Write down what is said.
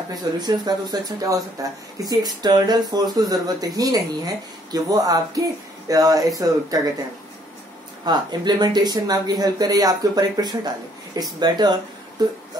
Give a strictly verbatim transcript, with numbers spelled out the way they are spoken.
अपने सॉल्यूशंस का, तो उससे अच्छा क्या हो सकता है? किसी एक्सटर्नल फोर्स को जरूरत ही नहीं है कि वो आपके इस क्या कहते हैं, हाँ, इम्प्लीमेंटेशन में आपकी हेल्प करे या आपके ऊपर एक प्रेशर डाले। It's better to.